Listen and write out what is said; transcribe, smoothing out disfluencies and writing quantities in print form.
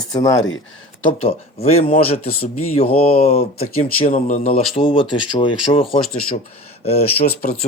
Сценарії. Тобто ви можете собі його таким чином налаштовувати, що якщо ви хочете, щоб щось працювало.